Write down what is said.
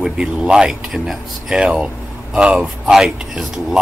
Would be light, and that's L of ite is light.